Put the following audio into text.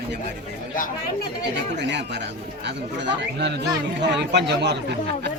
त्याच्या पुढे न्या पार अजून अजून पुढे जरा. नाही, पंजा मारतो.